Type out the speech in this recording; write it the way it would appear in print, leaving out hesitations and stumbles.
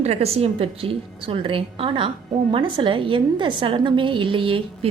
ரகசியம் பற்றி சொல்றேன். ஆனா உன் மனசுல எந்த சலனமே இல்லையே.